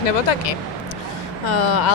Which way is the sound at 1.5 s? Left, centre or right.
Left.